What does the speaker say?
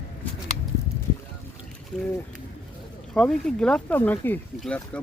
সবই কি glass cup নাকি? Glass cup.